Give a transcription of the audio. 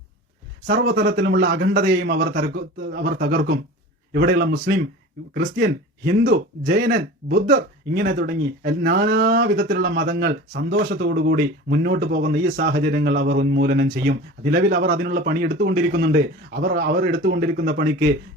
സർവ്വതലത്തിലുമുള്ള അഖണ്ഡതയെയും അവർ തകർക്കും. ഇവിടെയുള്ള മുസ്ലിം, ക്രിസ്ത്യൻ, ഹിന്ദു, ജൈനൻ, ബുദ്ധർ ഇങ്ങനെ തുടങ്ങി നാനാവിധത്തിലുള്ള മതങ്ങൾ സന്തോഷത്തോടുകൂടി മുന്നോട്ട് പോകുന്ന ഈ സാഹചര്യങ്ങൾ അവർ ഉന്മൂലനം ചെയ്യും. നിലവിൽ അവർ അതിനുള്ള പണി എടുത്തുകൊണ്ടിരിക്കുന്നുണ്ട്. അവർ എടുത്തുകൊണ്ടിരിക്കുന്ന പണിക്ക്